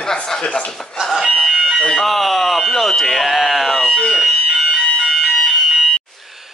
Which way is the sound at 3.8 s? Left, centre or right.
Left.